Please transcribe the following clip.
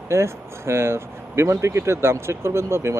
বিমান টিকিটের দাম চেক করবেন বা বিমান।